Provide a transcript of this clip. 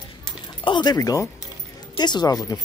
Oh, there we go. This is what I was looking for.